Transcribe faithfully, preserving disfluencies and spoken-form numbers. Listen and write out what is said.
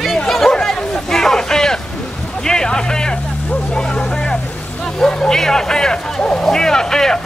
Ні АЗС! Ні АЗС! Ні АЗС! Ні АЗС!